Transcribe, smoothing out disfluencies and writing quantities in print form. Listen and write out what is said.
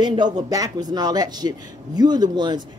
Bend over backwards and all that shit. You're the ones.